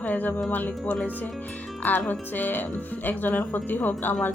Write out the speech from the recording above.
হয়ে যাবে মালিক বলেছে। আর হচ্ছে একজনের ক্ষতি হোক আমার।